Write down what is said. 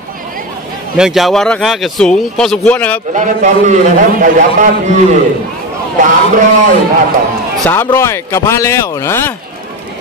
เนื่องจากว่าราคาก็สูงพอสมควรนะครับ แล้วตอนนี้นะครับขยับมาที่300ครับ 300กับพาแล้วนะ